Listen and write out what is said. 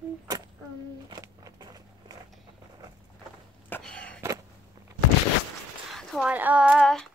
Come on.